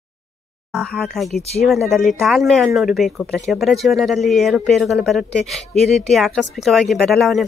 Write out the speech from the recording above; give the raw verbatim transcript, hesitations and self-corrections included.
ಹಾಗಾಗಿ ಜೀವನದಲ್ಲಿ ತಾಳ್ಮೆ ಅನ್ನೋದು ಬೇಕು. ಪ್ರತಿಯೊಬ್ಬರ ಜೀವನದಲ್ಲಿ ಏರುಪೇರುಗಳು ಬರುತ್ತೆ. ಈ ರೀತಿ ಆಕಸ್ಮಿಕವಾಗಿ ಬದಲಾವಣೆ.